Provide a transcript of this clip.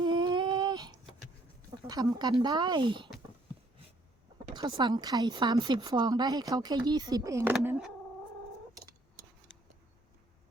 ทำกันได้ เขาสั่งไข่30ฟองได้ให้เขาแค่20เองเท่านั้น